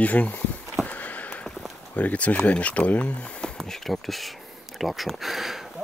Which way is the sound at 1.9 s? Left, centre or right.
Left.